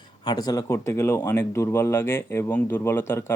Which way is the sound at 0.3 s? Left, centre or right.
Centre.